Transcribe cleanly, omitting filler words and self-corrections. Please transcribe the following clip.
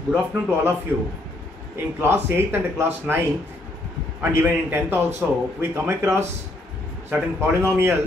Good afternoon to all of you. In class 8th and class 9th and even in 10th also, we come across certain polynomial.